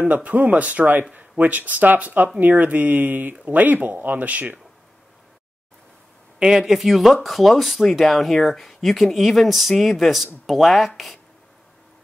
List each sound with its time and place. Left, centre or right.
0.1 s speech: right
6.4 s speech: centre